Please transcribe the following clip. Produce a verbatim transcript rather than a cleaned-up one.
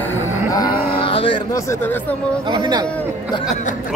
Ah, a ver, no sé, todavía estamos a la final.